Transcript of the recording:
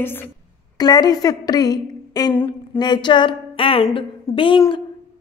Is clarificatory in nature and being